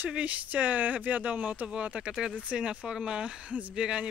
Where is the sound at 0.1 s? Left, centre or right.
Right.